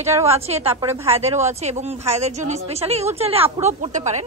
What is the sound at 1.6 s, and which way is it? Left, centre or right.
A woman's voice, right.